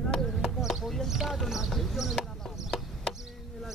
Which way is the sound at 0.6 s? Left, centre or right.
Centre.